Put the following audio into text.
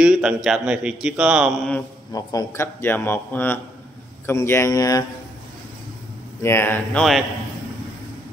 Dưới tầng trệt này thì chỉ có một phòng khách và một không gian nhà nấu ăn.